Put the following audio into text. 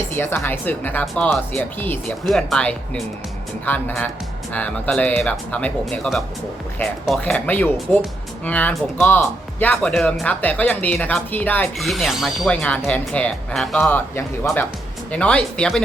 เสียสหายศึกนะครับ ก็เสียพี่เสียเพื่อนไปหนึ่งท่านนะฮะมันก็เลยแบบทำให้ผมเนี่ยก็แบบโอ้โหแขกพอแขกไม่อยู่ปุ๊บงานผมก็ยากกว่าเดิมนะครับ แต่ก็ยังดีนะครับที่ได้พีทเนี่ยมาช่วยงานแทนแขกนะฮะก็ยังถือว่าแบบอย่างน้อยเสียไป